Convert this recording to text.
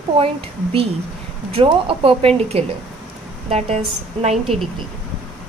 Point B, draw a perpendicular, that is 90 degree.